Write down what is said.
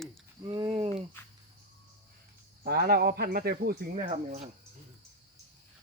อืม ตาเราเอาพันธุ์มาเจอผู้สิงห์นะครับเนี่ยว่าซั่น